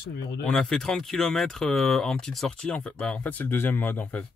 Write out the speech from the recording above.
On a fait 30 km en petite sortie. En fait, c'est le deuxième mode en fait.